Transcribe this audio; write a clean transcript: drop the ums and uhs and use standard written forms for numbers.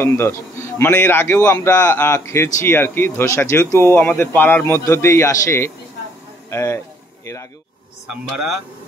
সুন্দর, মানে এর আগেও আমরা খেয়েছি আর কি ধোসা, যেহেতু আমাদের পাড়ার মধ্য দিয়েই আসে। এর আগেও সাম্বারা।